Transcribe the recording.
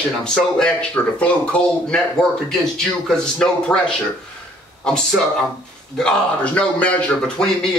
I'm so extra to flow cold network against you because it's no pressure. There's no measure between me.